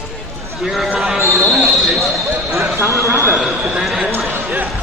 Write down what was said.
Jeremiah Walsmith of Colorado to mat 1.